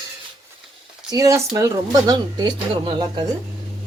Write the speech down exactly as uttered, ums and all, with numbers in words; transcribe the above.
சீரகம் ஸ்மெல் ரொம்ப தான் டேஸ்ட் வந்து ரொம்ப நல்லா இருக்காது.